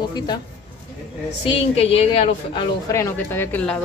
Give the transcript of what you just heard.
Boquita sin que llegue a los frenos que está de aquel lado.